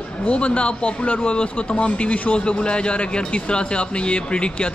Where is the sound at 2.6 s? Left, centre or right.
Left.